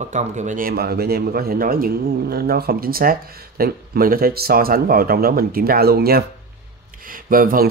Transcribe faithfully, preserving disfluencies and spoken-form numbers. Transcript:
Mất công cho bên em, ở bên em có thể nói những nó không chính xác, mình có thể so sánh vào trong đó mình kiểm tra luôn nha. Về phần.